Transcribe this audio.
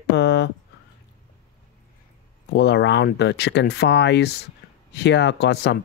All around the chicken thighs. Here I got some